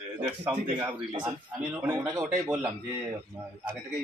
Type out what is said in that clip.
That's something I have release. আমি ওনাকে ওটাই বললাম যে আগে থেকে।